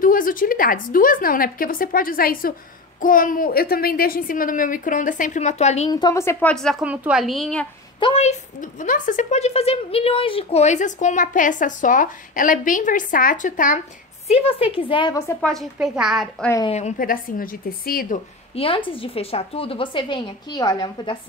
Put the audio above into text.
Duas utilidades. Duas não, né? Porque você pode usar isso como... Eu também deixo em cima do meu micro-ondas sempre uma toalhinha, então você pode usar como toalhinha. Então aí, nossa, você pode fazer milhões de coisas com uma peça só. Ela é bem versátil, tá? Se você quiser, você pode pegar um pedacinho de tecido e antes de fechar tudo, você vem aqui, olha, um pedacinho.